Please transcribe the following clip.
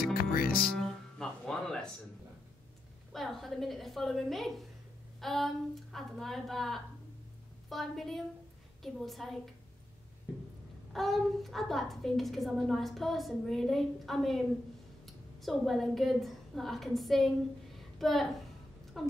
Careers. Not one lesson. Well, at the minute they're following me. I don't know, about 5 million, give or take. I'd like to think it's because I'm a nice person, really. I mean, it's all well and good that I can sing, but I'm